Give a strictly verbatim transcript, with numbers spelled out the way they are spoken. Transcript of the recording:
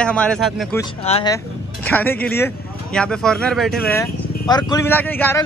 हमारे साथ में कुछ आया है खाने के लिए, यहाँ पे फॉरेनर बैठे हुए हैं और कुल मिला के ग्यारह।